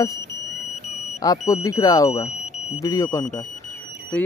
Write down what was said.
आपको दिख रहा होगा वीडियोकॉन का। तो।